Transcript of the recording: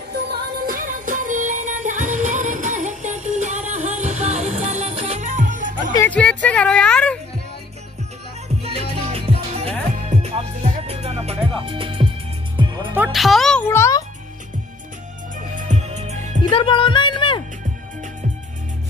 तेज तेज से करो यार। तो उठाओ उड़ाओ, इधर बढ़ो ना इनमें।